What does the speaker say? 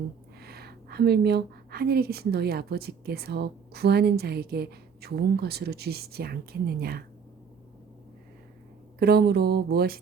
하물며 하늘에 계신 너희 아버지께서 구하는 자에게 좋은 것으로 주시지 않겠느냐. 그러므로 무엇이